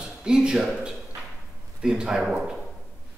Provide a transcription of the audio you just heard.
Egypt, the entire world.